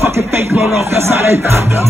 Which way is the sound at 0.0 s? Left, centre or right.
Right.